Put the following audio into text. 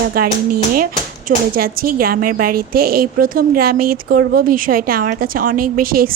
গাড়ি নিয়ে চলে যাচ্ছি গ্রামের বাড়িতে। এই প্রথম গ্রামে ঈদ করব, বিষয়টা আমার কাছে অনেক বেশি।